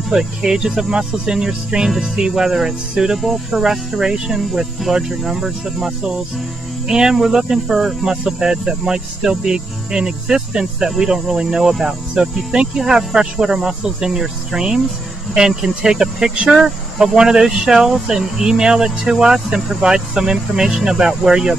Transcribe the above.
Put cages of mussels in your stream to see whether it's suitable for restoration with larger numbers of mussels. And we're looking for mussel beds that might still be in existence that we don't really know about. So if you think you have freshwater mussels in your streams and can take a picture of one of those shells and email it to us and provide some information about where you